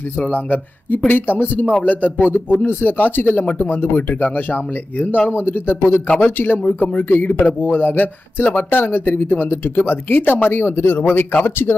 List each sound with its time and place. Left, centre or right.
0.2 s speech: left
0.9 s speech: left
4.2 s speech: left
5.3 s speech: left